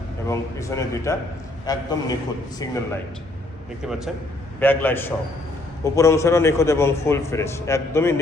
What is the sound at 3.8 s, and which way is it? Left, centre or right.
A man's voice, centre.